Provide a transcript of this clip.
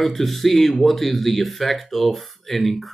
To see what is the effect of an increase.